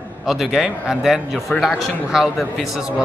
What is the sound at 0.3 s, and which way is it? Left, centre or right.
A man's voice, centre.